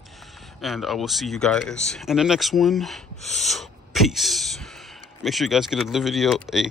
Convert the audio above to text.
And I will see you guys in the next one. Peace. Make sure you guys give the video a